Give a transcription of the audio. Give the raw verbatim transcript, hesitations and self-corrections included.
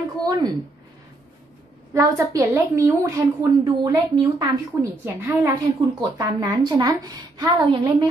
คุณ เราจะเปลี่ยนเลขนิ้วแทนคุณดูเลขนิ้วตามที่คุณหญิงเขียนให้แล้วแทนคุณกดตามนั้น ฉะนั้นถ้าเรายังเล่นไม่